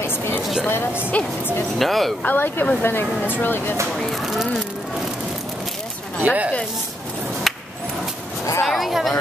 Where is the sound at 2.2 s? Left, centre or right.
Left.